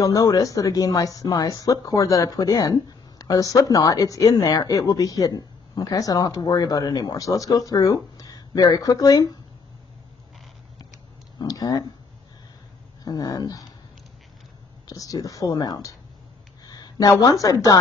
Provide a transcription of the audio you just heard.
You'll notice that again my slip cord that I put in, or the slip knot, it's in there, it will be hidden. Okay, so I don't have to worry about it anymore. So let's go through very quickly. Okay, and then just do the full amount. Now once I've done